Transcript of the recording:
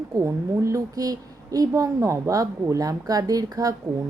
কোন মুল্লুকে এবং নবাব গোলাম কাদের খাঁ কোন।